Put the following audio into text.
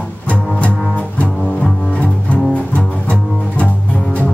(no speech)